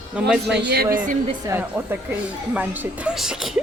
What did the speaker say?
Ну, ми Є знайшли 80. Отакий менший трошки.